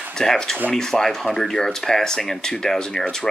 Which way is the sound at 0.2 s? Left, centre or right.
Centre.